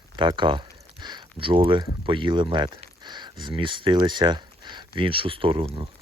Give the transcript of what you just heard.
Така. Бджоли поїли мед, змістилися в іншу сторону.